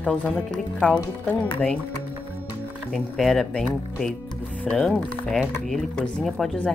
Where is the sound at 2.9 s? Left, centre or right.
Centre.